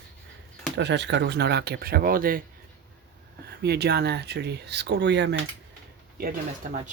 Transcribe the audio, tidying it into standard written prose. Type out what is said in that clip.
Troszeczkę różnorakie przewody miedziane, czyli skurujemy. Jedziemy z tematem.